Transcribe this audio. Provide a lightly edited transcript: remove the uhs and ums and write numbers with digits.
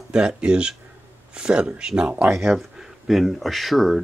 That is feathers. Now, I have been assured